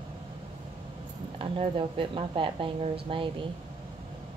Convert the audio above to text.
I know they'll fit my fat fingers, maybe.